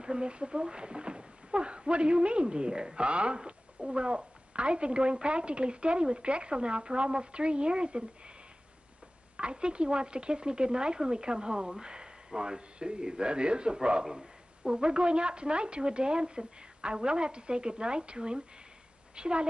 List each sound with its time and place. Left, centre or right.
0.0 s a woman's voice: right
9.4 s a woman's voice: right
11.8 s a sound: right
12.4 s a woman's voice: right